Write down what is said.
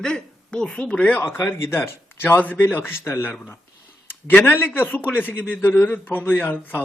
Bu su buraya akar gider. Cazibeli akış derler buna. Genellikle su kulesi gibi dırırır pompa.